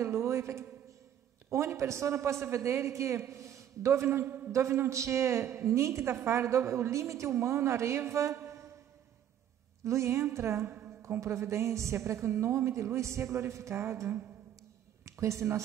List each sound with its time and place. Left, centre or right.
0.0 s a man's voice: right
9.8 s a woman's voice: right